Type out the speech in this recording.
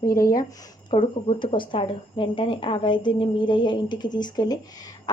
వీరయ్య కొడుకు గుర్తుకొస్తాడు. వెంటనే ఆ వైద్యుడిని వీరయ్య ఇంటికి తీసుకెళ్ళి.